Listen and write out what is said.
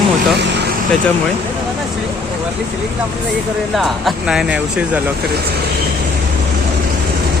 होतं त्याच्यामुळे. नाही नाही, उशीर झाला खरंच.